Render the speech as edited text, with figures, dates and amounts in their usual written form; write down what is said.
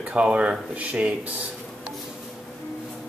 Color, the shapes.